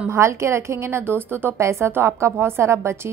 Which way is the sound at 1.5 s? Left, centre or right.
Right.